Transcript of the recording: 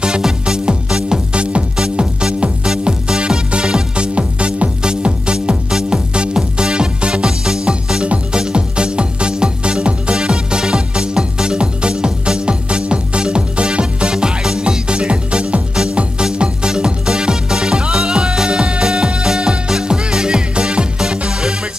I need it.